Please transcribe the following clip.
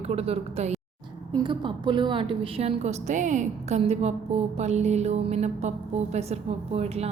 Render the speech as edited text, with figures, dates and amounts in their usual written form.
కూడా దొరుకుతాయి. ఇంకా పప్పులు వాటి విషయానికి వస్తే కందిపప్పు, పల్లీలు, మినప్పప్పు, పెసరపప్పు ఇట్లా.